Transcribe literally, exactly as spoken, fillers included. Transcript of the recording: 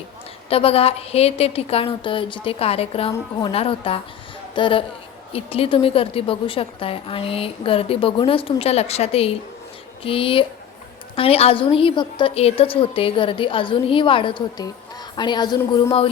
तर बघा, हे ते ठिकाण होतं जिथे कार्यक्रम होणार होता. तर इथली तुम्ही गर्दी बघू शकताय आणि गर्दी बघूनच तुमच्या लक्षात येईल की आणि अजूनही भक्त येतच होते, गर्दी अजूनही वाढत होते आणि अजून गुरुमाऊली.